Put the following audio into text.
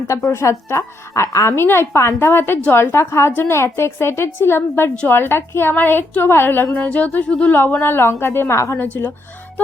প্রসাদটা। আর আমি না ওই পান্তা ভাতের জলটা খাওয়ার জন্য এত এক্সাইটেড ছিলাম, বাট জলটা খেয়ে আমার একটুও ভালো লাগলো না, যেহেতু শুধু লবণ আর লঙ্কা দিয়ে মাখানো ছিল। তো।